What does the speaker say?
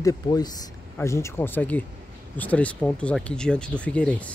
Depois a gente consegue os 3 pontos aqui diante do Figueirense.